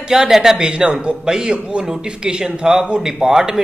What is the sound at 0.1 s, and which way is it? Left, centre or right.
Speech, centre.